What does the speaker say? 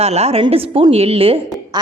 2 spoon எள்ளு.